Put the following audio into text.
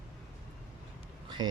โอเค